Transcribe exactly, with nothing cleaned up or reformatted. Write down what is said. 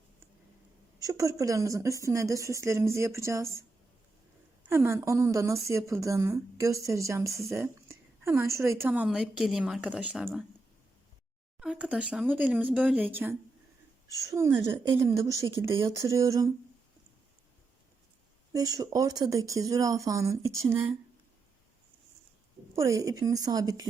Şu pırpırlarımızın üstüne de süslerimizi yapacağız. Hemen onun da nasıl yapıldığını göstereceğim size. Hemen şurayı tamamlayıp geleyim arkadaşlar ben. Arkadaşlar modelimiz böyleyken şunları elimde bu şekilde yatırıyorum. Ve şu ortadaki zürafanın içine buraya ipimi sabitliyorum.